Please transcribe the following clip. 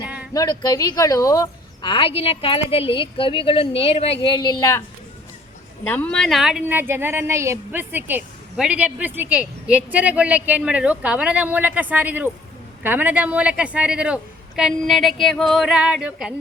ನೋಡು, ಕವಿಗಳು ಆಗಿನ ಕಾಲದಲ್ಲಿ ಕವಿಗಳು ನೇರವಾಗಿ ಹೇಳಲಿಲ್ಲ. ನಮ್ಮ ನಾಡಿನ ಜನರನ್ನ ಎಬ್ಬಿಸ್ಲಿಕ್ಕೆ, ಬಡಿದೆಬ್ಬಿಸ್ಲಿಕ್ಕೆ, ಎಚ್ಚರಗೊಳ್ಳಕ್ಕೆ ಏನ್ ಮಾಡಿದ್ರು? ಕವನದ ಮೂಲಕ ಸಾರಿದರು. ಕವನದ ಮೂಲಕ ಸಾರಿದರು. ಕನ್ನಡಕ್ಕೆ ಹೋರಾಡು.